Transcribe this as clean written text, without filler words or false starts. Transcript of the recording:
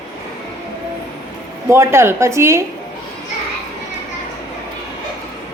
Bottle. પછી?